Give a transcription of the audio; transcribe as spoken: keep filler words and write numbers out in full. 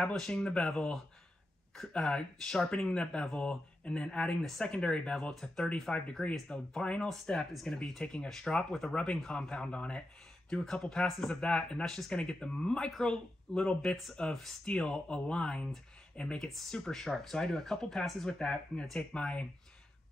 Establishing the bevel, uh, sharpening the bevel, and then adding the secondary bevel to thirty-five degrees. The final step is gonna be taking a strop with a rubbing compound on it, do a couple passes of that, and that's just gonna get the micro little bits of steel aligned and make it super sharp. So I do a couple passes with that. I'm gonna take my